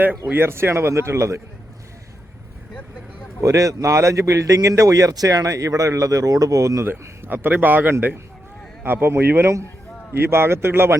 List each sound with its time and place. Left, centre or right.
0.3 s speech: right
3.4 s a man's voice: right
6.8 s a man's voice: right